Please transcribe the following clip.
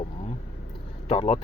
ผม จอดรถ